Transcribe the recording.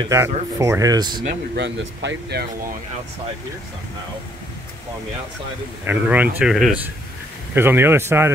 That for his. And then we run this pipe down along outside here somehow, along the outside of the And run to his, because on the other side.